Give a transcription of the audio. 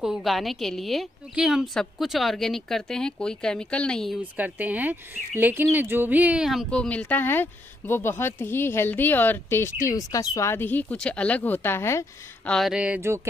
को उगाने के लिए, क्योंकि हम सब कुछ ऑर्गेनिक करते हैं, कोई केमिकल नहीं यूज़ करते हैं, लेकिन जो भी हमको मिलता है वो बहुत ही हेल्दी और टेस्टी, उसका स्वाद ही कुछ अलग होता है। और जो